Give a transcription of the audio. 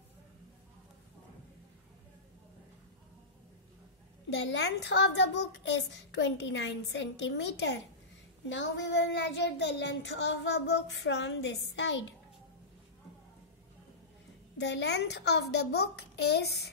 The length of the book is 29 centimeter. Now we will measure the length of a book from this side. The length of the book is